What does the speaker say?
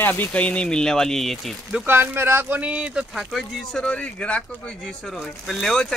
अभी कहीं नहीं मिलने वाली है ये चीज। दुकान में राखो नी तो थाको जी सरो री, ग्राहक को कोई जी सरो पर ले।